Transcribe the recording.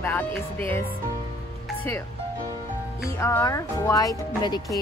About is this two ER white medicated.